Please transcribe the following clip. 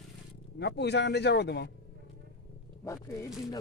Ngape sangat dik jauh tu, Mang? Maka ini.